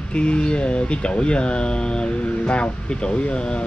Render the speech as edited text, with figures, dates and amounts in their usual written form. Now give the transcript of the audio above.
Cái chổi lau, cái chổi.